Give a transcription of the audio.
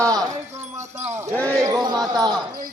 జై గోమాత. జై గోమాత.